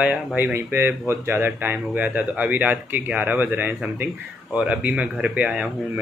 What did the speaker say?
आया भाई वहीं पे बहुत ज़्यादा टाइम हो गया था। तो अभी रात के 11 बज रहे हैं समथिंग, और अभी मैं घर पे आया हूँ।